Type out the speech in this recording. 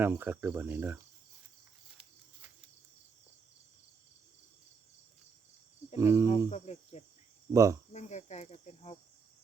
งามคักเด้อบัดนี้เด้อ เป็นเลข 6 กับเลข 7 บ่ เบิ่งไกลๆ ก็เป็น 6